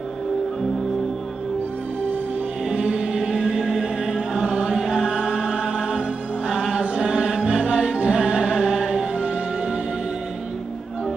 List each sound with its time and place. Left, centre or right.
2.7 s music: centre
3.2 s music: centre
4.5 s chant: right
4.7 s music: centre